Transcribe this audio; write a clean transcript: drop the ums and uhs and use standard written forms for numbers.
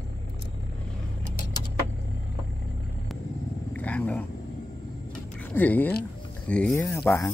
Cá nữa. Ghĩa, ghĩa bạn.